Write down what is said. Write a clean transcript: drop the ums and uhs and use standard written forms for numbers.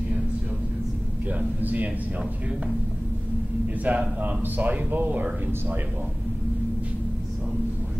ZnCl2. Yeah, ZnCl2. Is that soluble or insoluble? Soluble.